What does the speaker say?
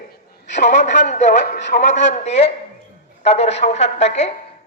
সমাধান দিয়ে তাদের সংসারটাকে।